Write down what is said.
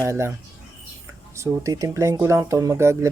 Lang. So titimplahin ko lang to, magagla.